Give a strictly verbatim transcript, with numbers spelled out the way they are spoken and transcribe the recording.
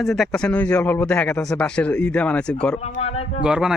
যে দেখতাছেন ওই যে অল্প অল্প দেখা গেছে বাঁশের ই দিয়ে বানাইছে ঘর, ঘর বানাই।